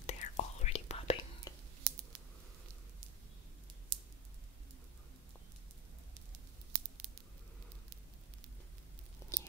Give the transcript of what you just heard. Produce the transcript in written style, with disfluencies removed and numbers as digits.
They're already popping.